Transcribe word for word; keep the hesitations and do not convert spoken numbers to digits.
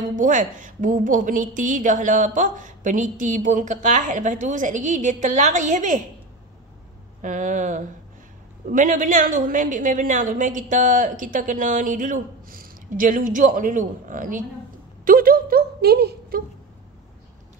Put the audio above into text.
Bubuh kan. Bubuh peniti dah lah apa. Peniti pun keras. Lepas tu sekejap lagi dia terlari habis. Ha. Mana benang tu? Main ambil main benang tu. Main kita kita kena ni dulu. Jelujok dulu. Ha, ni tu tu tu ni ni tu.